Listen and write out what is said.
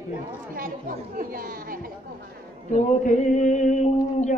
Chu thing.